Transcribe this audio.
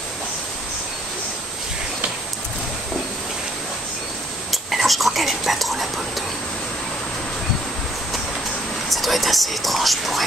Alors je crois qu'elle aime pas trop la pomme d'eau. Ça doit être assez étrange pour elle.